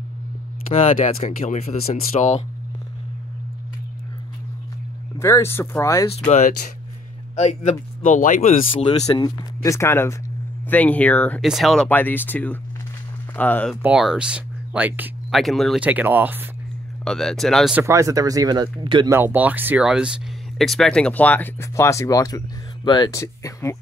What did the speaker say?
Dad's gonna kill me for this install. I'm very surprised, but like the light was loose, and this kind of thing here is held up by these two bars. Like, I can literally take it off of it. And I was surprised that there was even a good metal box here. I was expecting a plastic box, but